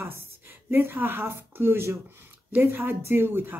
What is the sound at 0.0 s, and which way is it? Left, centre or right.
Speech, right.